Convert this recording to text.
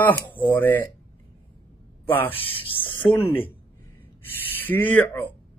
Hore baa Sunni, Shiico.